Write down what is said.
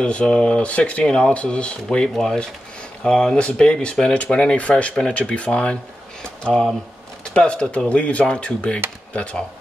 Is 16 ounces weight-wise. And this is baby spinach, but any fresh spinach would be fine. It's best that the leaves aren't too big, that's all.